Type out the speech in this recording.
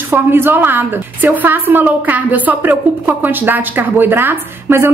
De forma isolada. Se eu faço uma low carb, eu só preocupo com a quantidade de carboidratos, mas eu